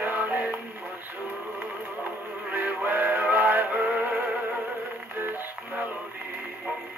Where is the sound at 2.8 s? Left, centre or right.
Right.